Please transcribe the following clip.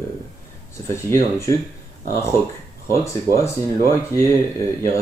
Se fatiguer dans l'étude. Un chok. Chok, c'est quoi? C'est une loi qui est.